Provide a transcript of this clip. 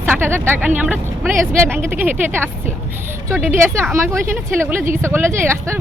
60,000 টাকা নিয়ে আমরা মানে SBI ব্যাংকে থেকে হেঁটে হেঁটে আসছিলাম। চটি দিয়ে এসে আমাকে ওইখানে ছেলেগুলো জিজ্ঞাসা করলো যে এই রাস্তার।